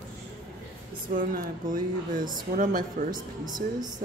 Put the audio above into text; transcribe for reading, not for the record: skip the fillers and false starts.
This one, I believe, is one of my first pieces.